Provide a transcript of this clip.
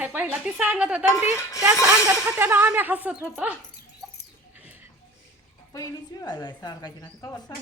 पहिला ती सांगत होता आणि ती त्या सांगत होत्या ना, आम्ही हसत होतो. पहिलीच वेळ आहे सांगायची ना कवर.